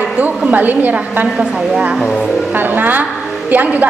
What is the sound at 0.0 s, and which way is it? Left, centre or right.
A woman's voice, centre.